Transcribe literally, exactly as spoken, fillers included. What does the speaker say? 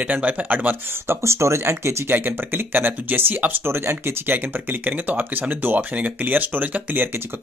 Data and wifi advance. तो आपको storage and कैची के आइकन पर क्लिक करना है। तो जैसे ही आप स्टोरेज एंड कैची के आइकन पर क्लिक करेंगे तो आपके सामने दो ऑप्शन आएगा, क्लियर स्टोरेज का, क्लियर कैची का।